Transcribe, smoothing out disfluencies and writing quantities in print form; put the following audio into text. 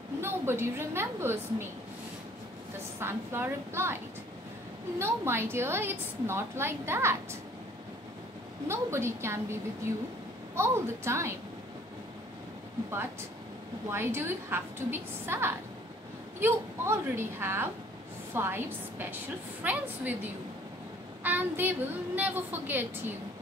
Nobody remembers me." The sunflower replied, "No, my dear, it's not like that. Nobody can be with you all the time. But why do you have to be sad? You already have 5 special friends with you, and they will never forget you.